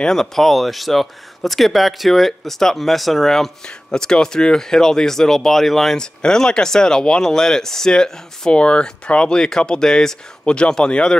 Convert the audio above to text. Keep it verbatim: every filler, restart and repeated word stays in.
And the polish. So let's get back to it. Let's stop messing around. Let's go through, hit all these little body lines. And then, like I said, I wanna let it sit for probably a couple days. We'll jump on the other